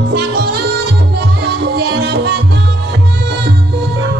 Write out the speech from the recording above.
Sakola Banjar.